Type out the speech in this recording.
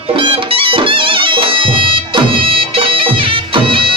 (no speech)